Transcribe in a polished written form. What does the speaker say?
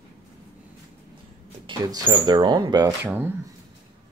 The kids have their own bathroom.